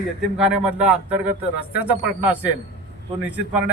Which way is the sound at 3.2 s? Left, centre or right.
Centre.